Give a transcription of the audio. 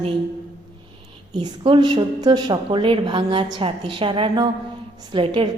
নেই। স্কুল শুদ্ধ সকলের ভাঙা ছাতি সারানো স্লেটের।